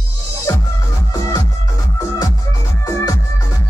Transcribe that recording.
(no speech)